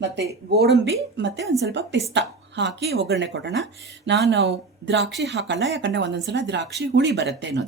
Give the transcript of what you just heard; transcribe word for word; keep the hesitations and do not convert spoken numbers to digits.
ಮತ್ತು ಗೋಡಂಬಿ ಮತ್ತು ಒಂದು ಸ್ವಲ್ಪ ಪಿಸ್ತಾ ಹಾಕಿ ಒಗ್ಗರಣೆ ಕೊಡೋಣ. ನಾನು ದ್ರಾಕ್ಷಿ ಹಾಕಲ್ಲ, ಯಾಕಂದರೆ ಒಂದೊಂದು ಸಲ ದ್ರಾಕ್ಷಿ ಹುಳಿ ಬರುತ್ತೆ ಅನ್ನೋದು.